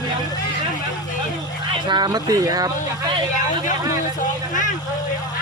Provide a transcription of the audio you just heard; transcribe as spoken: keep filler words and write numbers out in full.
ประชามติครับ ยกมือสองข้าง